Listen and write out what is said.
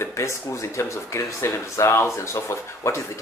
The best schools in terms of grade 7 results and so forth. What is the